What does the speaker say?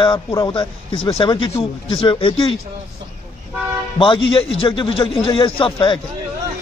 पूरा होता है, किसमें 72, किसमें 80। बाकी ये इजेक्टिव ये सब फेक है।